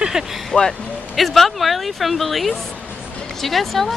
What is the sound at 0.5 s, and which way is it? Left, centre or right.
Speech, left.